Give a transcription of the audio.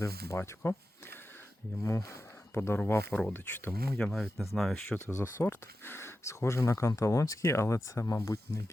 Батько. Йому подарував родич. Тому я навіть не знаю, що це за сорт. Схоже на канталонський, але це, мабуть, не